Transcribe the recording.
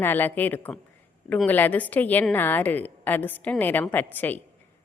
நாளாக இருக்கும். உங்கள் அதிர்ஷ்ட எண் 6, அதிர்ஷ்ட நிறம் பச்சை.